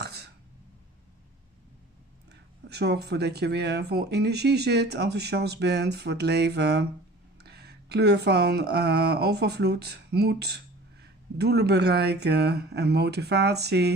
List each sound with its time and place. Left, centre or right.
0.0 s throat clearing: right
2.7 s speech: right